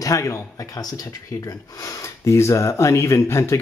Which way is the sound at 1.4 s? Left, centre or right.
Left.